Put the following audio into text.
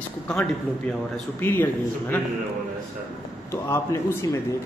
इसको कहाँ डिप्लोपिया हो रहा है? सुपीरियर गेज में ना, तो आपने उसी में देख।